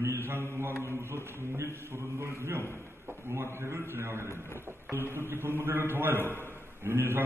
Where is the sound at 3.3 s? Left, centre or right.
Right.